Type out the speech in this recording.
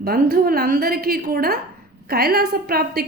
బంధువులందరికీ కూడా కైలాస ప్రాప్తి.